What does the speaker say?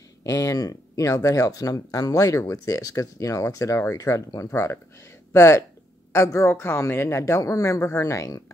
And, you know, that helps. And I'm later with this because, you know, like I said, I already tried one product. But a girl commented, and I don't remember her name.